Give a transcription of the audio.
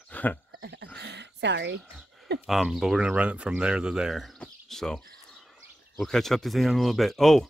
Sorry. But we're going to run it from there to there. So we'll catch up with you in a little bit. Oh,